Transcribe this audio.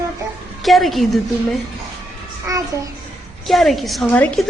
ક્યારે કીધું તું મેં? આજે. ક્યારે કીધું? સવારે કીધું.